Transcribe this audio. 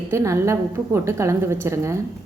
நல்லா உப்பு போட்டு கலந்து வச்சுருங்க.